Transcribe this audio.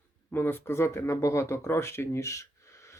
Можна сказати, набагато краще, ніж.